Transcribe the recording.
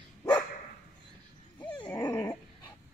(no speech)